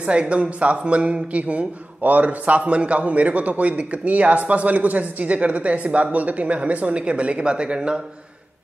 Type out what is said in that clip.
एकदम साफ मन की हूँ और साफ मन का हूँ, मेरे को तो कोई दिक्कत नहीं है। आसपास वाले कुछ ऐसी चीजें कर देते हैं, ऐसी बात बोल देते हैं, मैं हमेशा उनके भले की बातें करना।